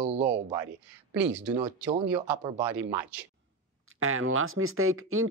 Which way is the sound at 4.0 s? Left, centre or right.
Right.